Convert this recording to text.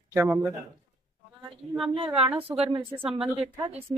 क्या मामला था? ये मामला राणा शुगर मिल से संबंधित था, जिसमें।